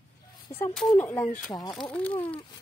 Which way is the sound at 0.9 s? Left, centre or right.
Centre.